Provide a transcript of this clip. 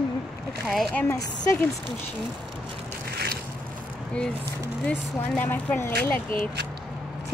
Okay, and my second squishy is this one that my friend Layla gave.